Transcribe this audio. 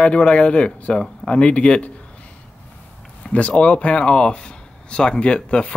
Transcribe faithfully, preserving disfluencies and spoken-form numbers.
I do what I gotta do. So I need to get this oil pan off so I can get the